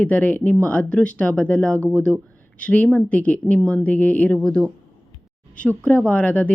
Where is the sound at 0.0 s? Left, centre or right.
Left.